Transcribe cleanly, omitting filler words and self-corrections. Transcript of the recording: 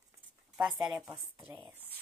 Pe astea le păstrez.